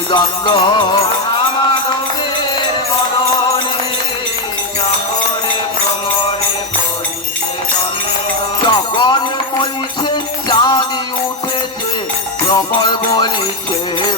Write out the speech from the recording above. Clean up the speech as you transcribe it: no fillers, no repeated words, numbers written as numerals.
দ্বন্দ্ব। মাধবের বদনে চকরে ভ্রমরে করিছে দ্বন্দ্ব। চকরে বলিছে চাঁদ উঠেছে, ভ্রমর বলিছে।